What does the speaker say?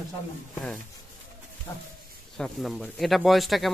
হ্যাঁ, 7 নম্বর। এটা বয়সটা কেমন?